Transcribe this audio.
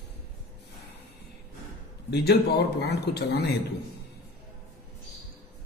Diesel power plant को चलाने हेतु।